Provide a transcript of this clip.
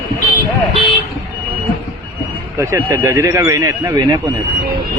कशा आहेत त्या? गजरे का वेण्या आहेत ना? वेण्या पण आहेत.